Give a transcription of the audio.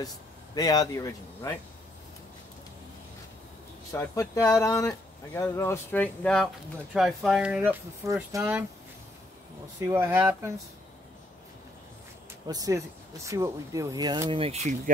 They are the original, right? So I put that on it. I got it all straightened out. I'm going to try firing it up for the first time. We'll see what happens. Let's see what we do here. Let me make sure you